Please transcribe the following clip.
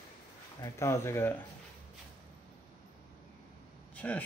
来到这个厕。